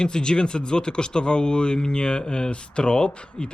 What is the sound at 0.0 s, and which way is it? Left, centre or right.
Speech, left.